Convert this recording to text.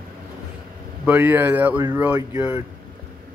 But yeah, that was really good.